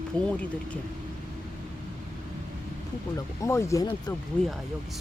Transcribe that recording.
봉우리도 이렇게 품고 올라오고. 어머, 얘는 또 뭐야? 여기.